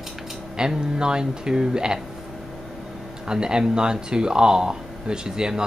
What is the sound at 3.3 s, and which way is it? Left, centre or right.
Speech, centre.